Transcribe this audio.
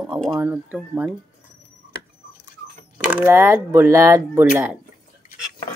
Aw, ano to man? Bulad, bulad, bulad.